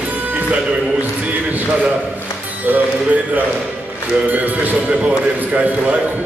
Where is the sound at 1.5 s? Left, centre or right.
Right.